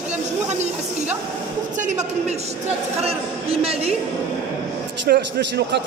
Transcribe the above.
على مجموعة من الأسئلة، وبالتالي ما كملش حتى التقرير المالي. شنو شي نقاط؟